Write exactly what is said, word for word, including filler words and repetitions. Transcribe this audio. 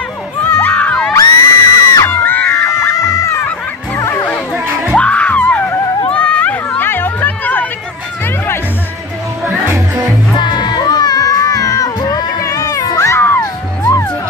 야, 영상 찍어, 찍, 때리지 마, 이씨.